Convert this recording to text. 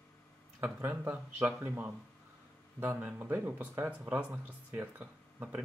От бренда Jacques Lehmann. Данная модель выпускается в разных расцветках. Например,